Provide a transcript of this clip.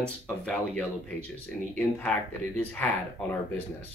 Of Valley Yellow Pages and the impact that it has had on our business.